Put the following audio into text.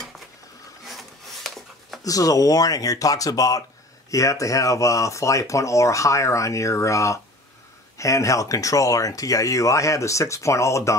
This is a warning here. It talks about you have to have 5.0 or higher on your handheld controller in TIU. I have the 6.0